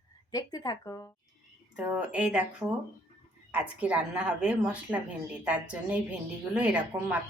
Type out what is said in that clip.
দেখতে থাকো। তো এই দেখো, আজকে রান্না হবে মশলা ভেন্ডি। তার জন্য এই ভেন্ডিগুলো এরকম মাপের।